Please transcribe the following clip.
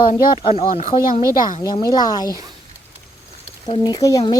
อนยอดอ่อนๆเขายังไม่ด่างยังไม่ลาย ตอนนี้ก็ยังไม่